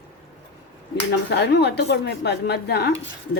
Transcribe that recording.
இது நம்ம சாதாரணமாக வத்த குழம்பு வைப்போம், அது மாதிரி தான். இந்த.